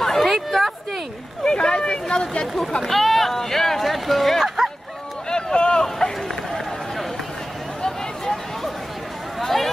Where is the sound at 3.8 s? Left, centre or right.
Centre.